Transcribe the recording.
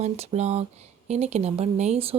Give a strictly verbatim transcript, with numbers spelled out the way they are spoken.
Vlog. இன்றைக்கி நம்ம நெய்.